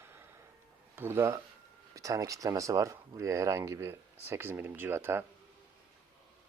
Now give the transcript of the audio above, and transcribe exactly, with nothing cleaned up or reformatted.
Burada bir tane kitlemesi var. Buraya herhangi bir sekiz milim civata.